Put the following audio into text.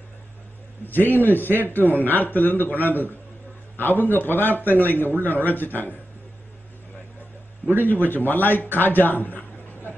ஜெயினும் சேட்டும் நார்த்துல இருந்து கொண்டாந்து அவங்க பதார்த்தங்களை இங்க உள்ள நுழைச்சிட்டாங்க. முடிஞ்சு போச்சு. மலாய் காஜான்னா.